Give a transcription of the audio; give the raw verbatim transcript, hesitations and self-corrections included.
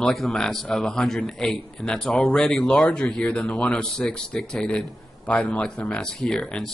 Molecular mass of one hundred eight, and that's already larger here than the one oh six dictated by the molecular mass here. And